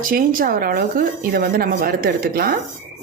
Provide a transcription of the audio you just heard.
Change ஆகிற அளவுக்கு இதை வந்து நம்ம வறுத்து எடுத்துக்கலாம்.